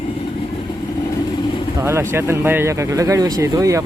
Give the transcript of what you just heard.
તો હાલો, ચેતનભાઈ કંઈક લગાડ્યું છે, જોઈએ.